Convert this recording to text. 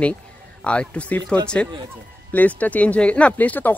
নেই, আর একটু শিফট হচ্ছে, প্লেসটা চেঞ্জ হয়ে গেছে। না, প্লেসটা তখন।